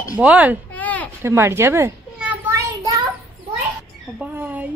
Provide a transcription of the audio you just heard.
বল, তুমি বাড়ি যাবে? না, বল দাও, বল। বাই।